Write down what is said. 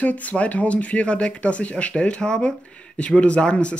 2004er Deck, das ich erstellt habe. Ich würde sagen, es ist